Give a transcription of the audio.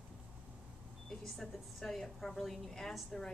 If you set the study up properly and you ask the right